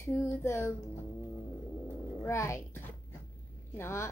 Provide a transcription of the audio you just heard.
To the right, not.